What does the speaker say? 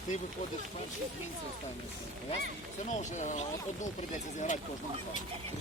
Ти виходиш в першій змінці, останню змінку, ясно? Все одно вже одну прийдеться зіграти кожному з вас.